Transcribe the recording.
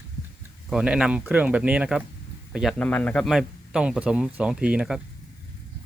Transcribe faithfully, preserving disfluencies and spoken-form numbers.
ก็แนะนำเครื่องแบบนี้นะครับ ประหยัดน้ำมันนะครับ ไม่ต้องผสมสองทีนะครับ